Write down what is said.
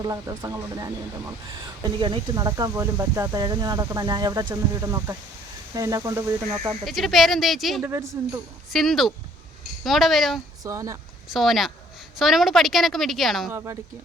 ദിവസങ്ങളുണ്ട് ഞാൻ എന്റെ മോൾ. എനിക്ക് എണീറ്റ് നടക്കാൻ പോലും പറ്റാത്ത, എഴഞ്ഞു നടക്കണം. ഞാൻ എവിടെ ചെന്ന് വീട് നോക്കാൻ? എന്നെ കൊണ്ട് വീട് നോക്കാൻ പറ്റും. ചേച്ചിയുടെ പേരെന്ത് ചേച്ചി? എന്റെ പേര് സിന്ധു. സിന്ധു. മോടെ പേരോ? സോന. സോന. സോന മോള് പഠിക്കാനൊക്കെ മിടിക്കുകയാണോ? പഠിക്കും.